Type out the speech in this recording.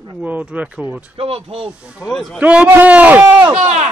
World record. Come on, Paul. Go on, Paul!